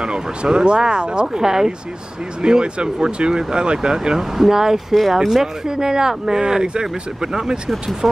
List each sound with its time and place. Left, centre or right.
0.0 s speech: centre
8.0 s speech: centre